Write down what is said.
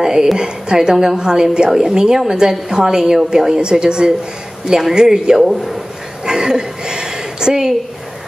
台东跟花莲表演。明天我们在花莲也有表演，所以就是两日游。所以。